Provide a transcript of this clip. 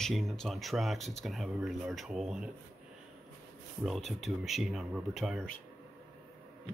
Machine that's on tracks, it's going to have a very large hole in it relative to a machine on rubber tires.